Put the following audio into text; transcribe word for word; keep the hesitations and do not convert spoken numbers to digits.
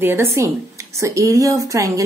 They are the same. So area of triangle.